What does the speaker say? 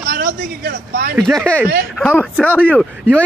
I don't think you're going to find it. Gabe, I'm going to tell you, you ain't.